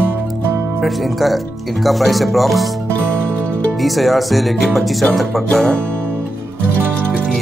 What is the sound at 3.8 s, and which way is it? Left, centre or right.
Speech, centre.